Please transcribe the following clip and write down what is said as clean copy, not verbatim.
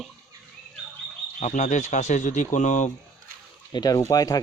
আপনাদের কাছে যদি কোনো এটার উপায় থাকে।